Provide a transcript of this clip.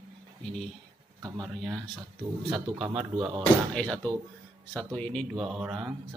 Ini kamarnya satu kamar dua orang, satu ini dua orang.